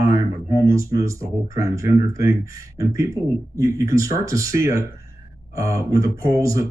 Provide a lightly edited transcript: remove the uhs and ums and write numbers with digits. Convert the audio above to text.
With homelessness, the whole transgender thing. And people, you can start to see it with the polls that